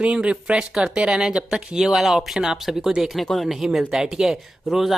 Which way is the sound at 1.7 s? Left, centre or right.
Centre.